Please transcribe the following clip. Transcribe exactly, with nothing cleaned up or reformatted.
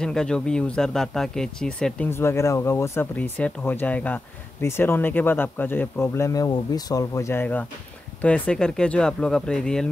का जो भी यूज़र डाटा, कैची, सेटिंग्स वगैरह होगा वो सब रीसेट हो जाएगा। रीसेट होने के बाद आपका जो ये प्रॉब्लम है वो भी सॉल्व हो जाएगा। तो ऐसे करके जो आप लोग अपने रियलमी।